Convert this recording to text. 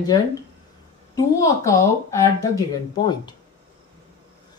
To a curve at the given point.